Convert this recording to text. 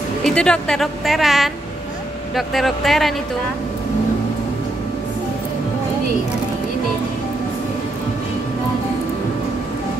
Itu dokter-dokteran. Dokter-dokteran itu. Ini.